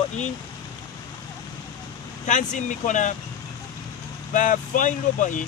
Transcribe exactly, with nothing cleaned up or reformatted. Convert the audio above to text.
این تنظیم می‌کنم و fine رو با این.